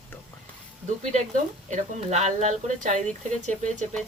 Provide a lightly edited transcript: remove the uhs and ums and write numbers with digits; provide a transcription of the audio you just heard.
দু পিঠ একদম এরকম লাল লাল করে চারিদিক থেকে চেপে চেপে।